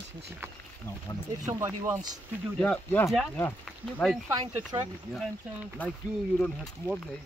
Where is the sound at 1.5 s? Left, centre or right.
Centre.